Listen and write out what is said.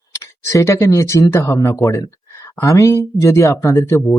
সেটাকে নিয়ে চিন্তা ভাবনা করেন। আমি যদি আপনাদেরকে বলি।